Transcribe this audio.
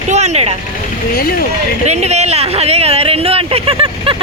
200? 2000? అదే కదా, రెండు అంటే.